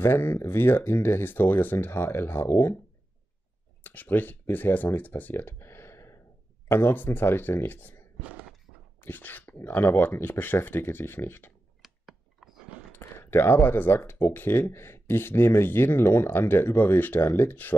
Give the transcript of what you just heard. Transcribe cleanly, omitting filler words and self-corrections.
Wenn wir in der Historie sind, HLHO, sprich, bisher ist noch nichts passiert. Ansonsten zahle ich dir nichts. In anderen Worten, ich beschäftige dich nicht. Der Arbeiter sagt, okay, ich nehme jeden Lohn an, der über W Stern liegt.